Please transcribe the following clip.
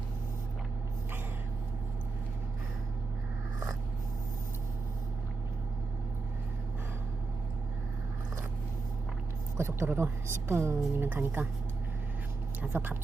고속도로로 10분이면 가니까 가서 밥.